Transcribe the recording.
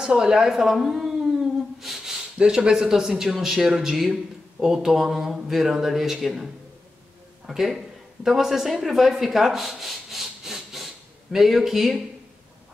A olhar e falar, deixa eu ver se eu estou sentindo um cheiro de outono virando ali a esquina. Ok? Então você sempre vai ficar meio que